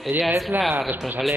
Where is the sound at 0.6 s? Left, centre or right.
Centre.